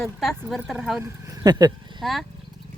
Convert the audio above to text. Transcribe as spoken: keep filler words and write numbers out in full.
तासभर तर राहू दे. हा.